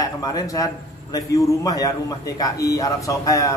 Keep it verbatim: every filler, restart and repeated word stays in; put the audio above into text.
Kemarin saya review rumah ya, rumah T K I Arab Saudi, eh,